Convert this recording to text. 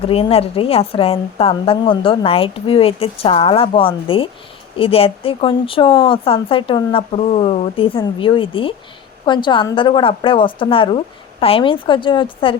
Greenery అసలు ఎంత అందంగా ఉందో. నైట్ వ్యూ అయితే చాలా బాగుంది. ఇది అయితే కొంచెం సన్సెట్ ఉన్నప్పుడు తీసిన వ్యూ ఇది. కొంచెం అందరూ కూడా అప్పుడే వస్తున్నారు. టైమింగ్స్ కొంచెం వచ్చేసరికి.